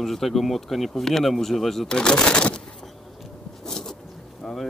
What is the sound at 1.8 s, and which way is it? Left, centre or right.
Speech, left.